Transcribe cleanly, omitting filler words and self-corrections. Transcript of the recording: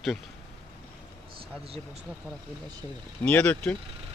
Sadece Bosna tarafıyla şey var. Niye döktün?